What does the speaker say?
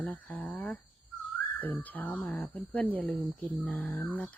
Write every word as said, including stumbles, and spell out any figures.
นะคะ ตื่นเช้ามาเพื่อนๆอย่าลืมกินน้ำนะคะ